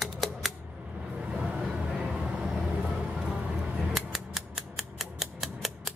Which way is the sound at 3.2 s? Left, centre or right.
Centre.